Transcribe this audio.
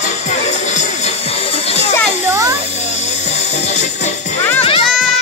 3, 4.